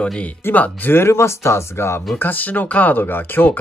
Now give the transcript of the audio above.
うに、今、デュエルマスターズが昔のカードが強化